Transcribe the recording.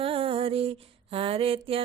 કરી. હારે ત્યાં.